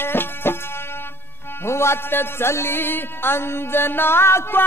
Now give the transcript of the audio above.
वत चली अंजना।